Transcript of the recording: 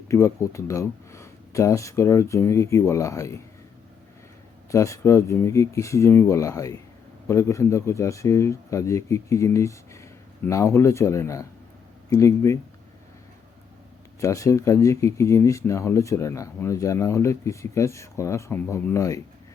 একটি বাক্য উত্তর দাও। চাষ করার জমিকে কি বলা হয়? চাষ করার জমিকে কৃষি জমি বলা হয়। পরের কোশ্চেন দেখো, চাষের কাজে কি কি জিনিস না হলে চলে না? কি লিখবে? চাষের কাজে কি কি জিনিস না হলে চলে না, মানে যা না হলে কৃষিকাজ করা সম্ভব নয়।